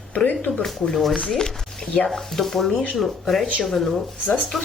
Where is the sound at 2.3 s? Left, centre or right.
Centre.